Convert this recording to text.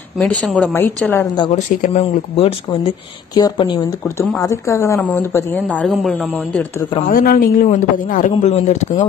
Medicine கூட mites எல்லாம் இருந்தால் கூட சீக்கிரமே உங்களுக்கு பேர்ட்ஸ்க்கு வந்து கியூர் பண்ணி வந்து கொடுத்துரும். அதுக்காக தான் நம்ம வந்து பார்த்தீங்கன்னா இந்த அருகம்புல் நம்ம வந்து எடுத்துருக்கிறோம். அதனால நீங்களும் வந்து பார்த்தீங்கன்னா அருகம்புல் வந்து எடுத்துக்கோங்க.